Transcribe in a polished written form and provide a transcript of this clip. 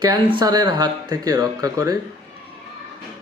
ক্যান্সারের হাত থেকে রক্ষা করে।